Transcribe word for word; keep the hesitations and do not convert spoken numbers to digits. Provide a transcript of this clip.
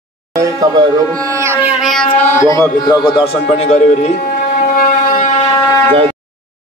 तपाईँहरू गोमाभित्रको दर्शन पनि गरिवरी। जय।